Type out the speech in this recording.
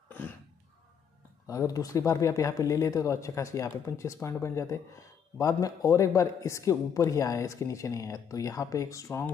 अगर दूसरी बार भी आप यहाँ पे ले लेते तो अच्छे खासे यहाँ पे 25 पॉइंट बन जाते। बाद में और एक बार इसके ऊपर ही आया, इसके नीचे नहीं आया, तो यहाँ पे एक स्ट्रॉन्ग।